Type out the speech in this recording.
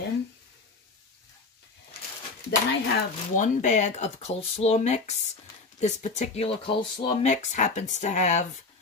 Then I have one bag of coleslaw mix. This particular coleslaw mix happens to have